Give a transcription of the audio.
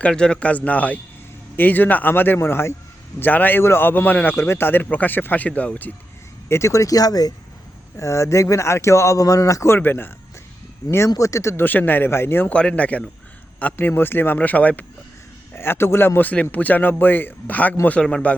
ন্যাক্কারজনক কাজ না হয়। এই জন্য আমাদের মনে হয় যারা এগুলো অবমাননা করবে তাদের প্রকাশ্যে ফাঁসি দেওয়া উচিত। এতে করে কী হবে, দেখবেন আর কেউ অবমাননা করবে না। নিয়ম করতে তো দোষের নাই রে ভাই, নিয়ম করেন না কেন? আপনি মুসলিম, আমরা সবাই এতগুলা মুসলিম, 95% মুসলমান।